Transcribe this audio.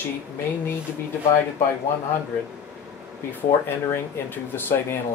Sheet may need to be divided by 100 before entering into the SiteAnalyzer.